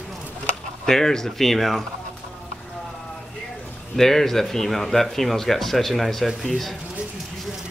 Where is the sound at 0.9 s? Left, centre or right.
Centre.